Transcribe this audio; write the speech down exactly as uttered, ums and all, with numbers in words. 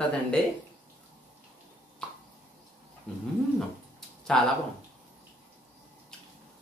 అండి. చాలా బాగుంది.